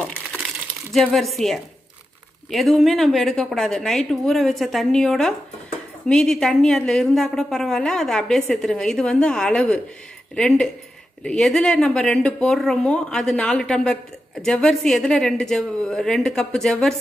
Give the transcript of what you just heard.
ஜவ்வரிசியை எதுவுமே நம்ம எடுக்கக்கூடாது. நைட்டு ஊற வச்ச தண்ணியோட மீதி தண்ணி அதில் இருந்தால் கூட பரவாயில்ல, அதை அப்படியே சேர்த்துருங்க. இது வந்து அளவு 2. எதில் நம்ம 2 போடுறோமோ அது 4 டம்ளர் ஜவ்வரிசி. எதில் 2 கப்பு ஜவ்வரிசி.